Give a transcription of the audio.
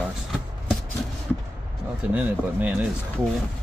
Nothing in it, but man, it is cool.